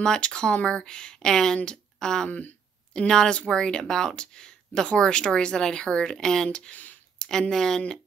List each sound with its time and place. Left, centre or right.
0.0 s speech: centre
2.2 s speech: left
3.1 s speech: centre
6.7 s speech: left
7.2 s speech: centre